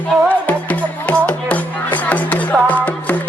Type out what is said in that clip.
โอ้ยมัน สาม